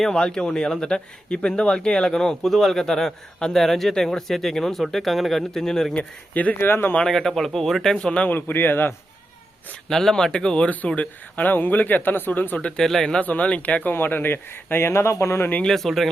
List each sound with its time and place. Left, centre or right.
0.1 s speech: centre
2.4 s speech: centre
5.9 s speech: left
6.6 s speech: left
7.0 s speech: centre
7.9 s speech: left
8.3 s speech: left
9.9 s speech: centre
10.7 s speech: left
12.5 s speech: left
12.8 s speech: centre
13.2 s speech: left
13.9 s speech: left
15.6 s speech: centre